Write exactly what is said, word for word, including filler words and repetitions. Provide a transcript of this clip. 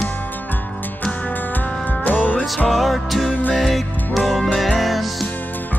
Oh, it's hard to make romance.